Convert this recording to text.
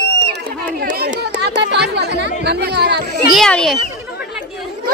आपका टॉस हुआ था ना मम्मी और आप ये और ये।